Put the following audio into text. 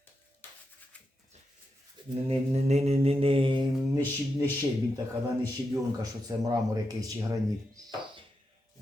Не щебінь така, да, не щебенка, що це мрамор якийсь чи граніт.